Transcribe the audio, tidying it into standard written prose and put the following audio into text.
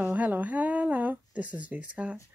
Hello, hello, hello. This is V. Scott.